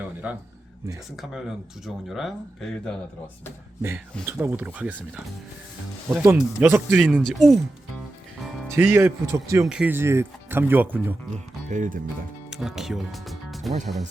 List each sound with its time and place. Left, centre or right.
0.2 s speech: centre
4.3 s speech: centre
6.1 s speech: centre
8.4 s music: centre
8.7 s speech: centre
11.7 s speech: right
12.5 s speech: centre